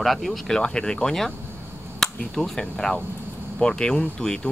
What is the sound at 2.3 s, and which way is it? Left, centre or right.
Speech, centre.